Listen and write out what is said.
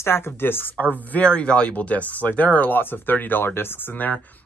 Stack of discs are very valuable discs. Like, there are lots of $30 discs in there.